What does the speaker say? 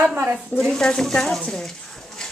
Maar even. Moet niet uit elkaar trekken.